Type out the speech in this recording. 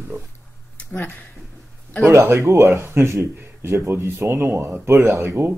Voilà. Paul Arego, alors j'ai pas dit son nom, hein, Paul Arego.